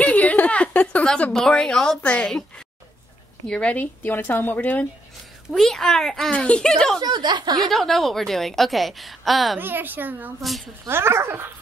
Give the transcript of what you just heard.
You hear that? It's a boring old thing. You ready? Do you want to tell them what we're doing? We are, You don't show that. You don't know what we're doing. Okay. We are showing all kinds of butter.